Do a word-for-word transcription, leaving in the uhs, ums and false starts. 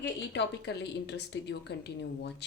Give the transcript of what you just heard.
ಈ ಟಾಪಿಕಲ್ಲಿ ಇಂಟ್ರೆಸ್ಟ್ ಇದೆಯೋ, continue watch.